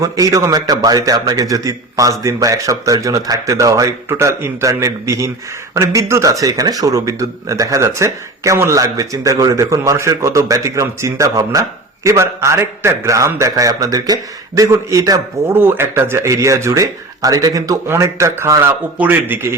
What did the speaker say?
এইরকম একটা বাড়িতে আপনাকে যদি 5 দিন বা এক সপ্তাহের জন্য থাকতে দেওয়া হয়, টোটাল ইন্টারনেট বিহীন, মানে বিদ্যুৎ আছে এখানে, সৌর বিদ্যুৎ দেখা যাচ্ছে, কেমন লাগবে চিন্তা করে দেখুন। মানুষের কত ব্যতিক্রম চিন্তা ভাবনা। এবার আরেকটা গ্রাম দেখায় আপনাদেরকে। দেখুন, এটা বড় একটা এরিয়া জুড়ে, আর এটা কিন্তু অনেকটা খাড়া উপরের দিকে।